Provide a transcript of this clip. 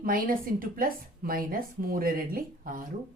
Minus into plus minus, ಮೂರೆರಡ್ಲಿ ಆರು.